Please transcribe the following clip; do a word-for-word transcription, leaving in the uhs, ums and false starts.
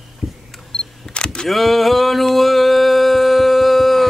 Yanwe.